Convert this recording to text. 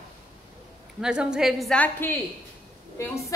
Nós vamos revisar aqui. Tem um